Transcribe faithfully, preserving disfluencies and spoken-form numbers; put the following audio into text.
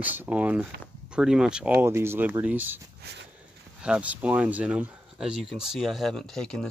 On pretty much all of these Liberties have splines in them. As you can see, I haven't taken this.